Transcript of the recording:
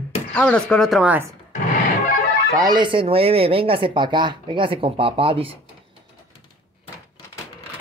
Vámonos con otro más. Sale ese 9, véngase para acá. Véngase con papá, dice.